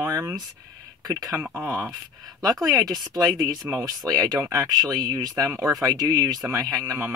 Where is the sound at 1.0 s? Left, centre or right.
Right.